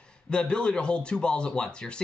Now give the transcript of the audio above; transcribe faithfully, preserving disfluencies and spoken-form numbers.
The ability to hold two balls at once. You're